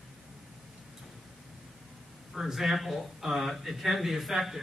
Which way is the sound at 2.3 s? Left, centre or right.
Centre.